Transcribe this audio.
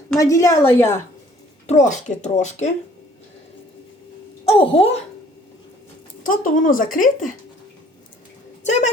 Наділяла я трошки-трошки. Ого! То воно закрите. Це в